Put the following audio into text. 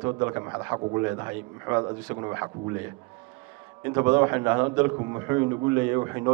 Dalka maxaad xaq ugu leedahay, muxuu isaguna xaq ugu leeyahay? Inta badan waxaynu idhahnaa dalku muxuu inagu leeyahay, wuxuu inoo.